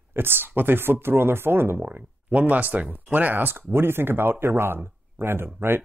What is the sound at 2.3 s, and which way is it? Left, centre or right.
Speech, right.